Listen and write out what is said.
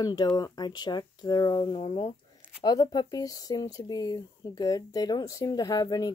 Don't. I checked. They're all normal. All the puppies seem to be good. They don't seem to have any.